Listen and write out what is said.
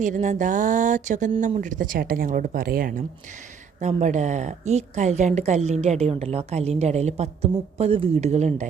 ഇരുന്ന ദാ ചുവന്ന മുണ്ടെടുത്ത ചേട്ടൻ ഞങ്ങളോട് പറയാണ്, നമ്മുടെ ഈ രണ്ട് കല്ലിന്റെ ഇടയുണ്ടല്ലോ, ആ കല്ലിന്റെ ഇടയിൽ 10-30 വീടുകളുണ്ടായിരുന്നു.